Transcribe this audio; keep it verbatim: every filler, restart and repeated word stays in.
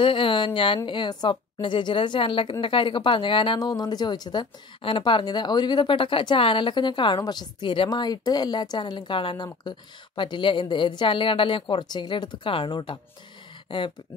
ഞാൻ സ്വപ്ന ചേച്ചിയുടെ ചാനലിന്റെ കാര്യമൊക്കെ പറഞ്ഞ കാരണമാണെന്ന് തോന്നുന്നുണ്ട് ചോദിച്ചത്, അങ്ങനെ പറഞ്ഞത്. ഒരുവിധപ്പെട്ട ചാനലൊക്കെ ഞാൻ കാണും, പക്ഷെ സ്ഥിരമായിട്ട് എല്ലാ ചാനലും കാണാൻ നമുക്ക് പറ്റില്ല. എന്ത് ഏത് ചാനൽ കണ്ടാലും ഞാൻ കുറച്ചെങ്കിലും എടുത്ത് കാണും കേട്ടോ.